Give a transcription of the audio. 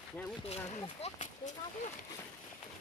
Nè, muốn cho ra thế.